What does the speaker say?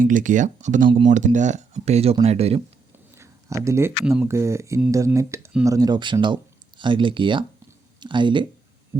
Click ചെയ്യുക. അപ്പോൾ നമുക്ക് മോഡത്തിന്റെ പേജ് ഓപ്പൺ ആയിട്ട് വരും. അതിൽ നമുക്ക് ഇന്റർനെറ്റ് എന്ന് പറഞ്ഞൊരു ഓപ്ഷൻ ഉണ്ടാവും. അത് ക്ലിക്ക് ചെയ്യുക. അതിൽ.